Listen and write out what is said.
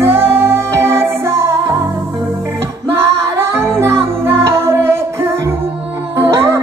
Marang nang.